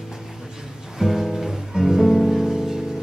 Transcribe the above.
(no speech)